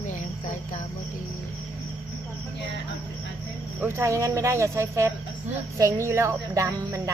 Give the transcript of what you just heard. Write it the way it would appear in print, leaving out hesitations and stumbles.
แม่สายตาบ่ดี โอ้ยถ้าอย่างนั้นไม่ได้อย่าใช้แฟบแสงมีอยู่แล้วดำมันดำ